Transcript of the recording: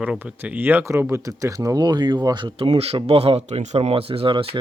Робите і як робите, технологію вашу, тому що багато інформації зараз я.